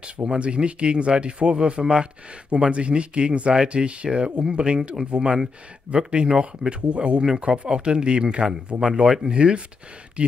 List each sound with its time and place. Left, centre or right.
0.0 s speech: right